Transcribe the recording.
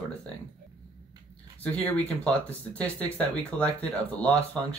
Sort of thing. So here we can plot the statistics that we collected of the loss function.